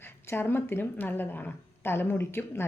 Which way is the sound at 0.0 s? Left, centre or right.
Left.